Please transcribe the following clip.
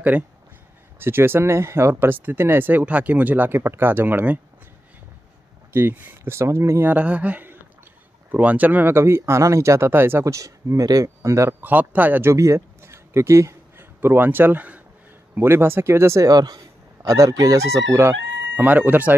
करें, सिचुएशन ने और परिस्थिति ने ऐसे उठा के मुझे ला के पटका आजमगढ़ में कि कुछ समझ में नहीं आ रहा है। पूर्वांचल में मैं कभी आना नहीं चाहता था, ऐसा कुछ मेरे अंदर खौफ था या जो भी है, क्योंकि पूर्वांचल बोली भाषा की वजह से और अदर की वजह से सब पूरा हमारे उधर साइड।